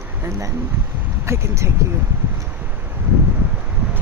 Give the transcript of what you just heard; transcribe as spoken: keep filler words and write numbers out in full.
And then I can take you.